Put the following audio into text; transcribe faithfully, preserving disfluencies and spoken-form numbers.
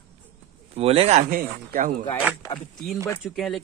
बोलेगा आगे क्या हुआ? गाइस अभी तीन बज चुके हैं, लेकिन।